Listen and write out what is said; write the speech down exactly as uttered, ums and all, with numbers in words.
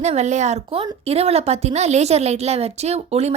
வெள்ளையாக இருக்கும். இரவில் பார்த்தீங்கன்னா லேசர் லைட்லாம் வச்சு ஒளி.